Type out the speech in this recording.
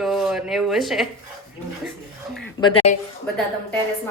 ને એવું હશે. બધા બધા તમે ટેરેસમાં.